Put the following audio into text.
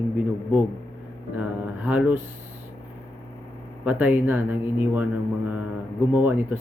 Binugbog na halos patay na nang iniwan ng mga gumawa nito.